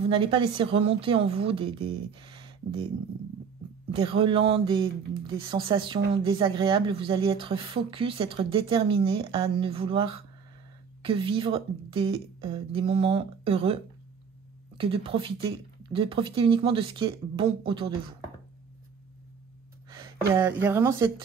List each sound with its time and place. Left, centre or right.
0.0 s speech: centre
3.9 s speech: centre
14.8 s speech: centre
20.6 s speech: centre